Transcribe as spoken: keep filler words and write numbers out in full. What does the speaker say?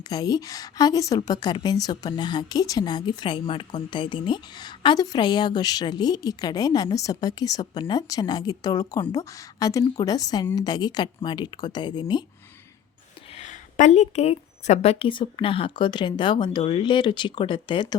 ಕಾಯಿ ಹಾಗೆ ಸ್ವಲ್ಪ ಕರ್ಬೇವಿನ ಸೊಪ್ಪನ್ನು ಹಾಕಿ ಚೆನ್ನಾಗಿ ಫ್ರೈ ಮಾಡ್ಕೊತಾ ಇದ್ದೀನಿ. ಅದು ಫ್ರೈ ಆಗೋಷ್ಟರಲ್ಲಿ ಈ ಕಡೆ ನಾನು ಸಬ್ಬಕ್ಕಿ ಸೊಪ್ಪನ್ನು ಚೆನ್ನಾಗಿ ತೊಳ್ಕೊಂಡು ಅದನ್ನು ಕೂಡ ಸಣ್ಣದಾಗಿ ಕಟ್ ಮಾಡಿ ಇಟ್ಕೋತಾ ಇದ್ದೀನಿ. ಪಲ್ಯಕ್ಕೆ ಸಬ್ಬಕ್ಕಿ ಸೊಪ್ಪನ್ನ ಹಾಕೋದ್ರಿಂದ ಒಂದೊಳ್ಳೆ ರುಚಿ ಕೊಡುತ್ತೆ.